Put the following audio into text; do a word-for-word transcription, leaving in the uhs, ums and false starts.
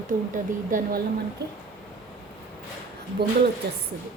ఉంటుంది. దానివల్ల మనకి బొంగలు వచ్చేస్తుంది.